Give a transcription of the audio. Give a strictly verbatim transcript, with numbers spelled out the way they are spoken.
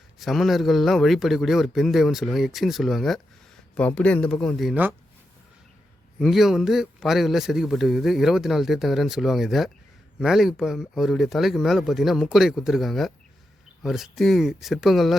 சமணர்கள்லாம் வழிபடக்கூடிய ஒரு பெண் தெய்வம்னு சொல்லுவாங்க, எக்ஸின்னு சொல்லுவாங்க. இப்போ அப்படியே இந்த பக்கம் வந்தீங்கன்னா இங்கேயும் வந்து பாறைகளில் செதுக்கப்பட்டிருக்குது. இருபத்தி நாலு தீர்த்தங்கரன்னு சொல்லுவாங்க இதை. மேலே இப்போ அவருடைய தலைக்கு மேலே பார்த்தீங்கன்னா முக்குடை கொடுத்துருக்காங்க. அவரை சுற்றி சிற்பங்கள்லாம்.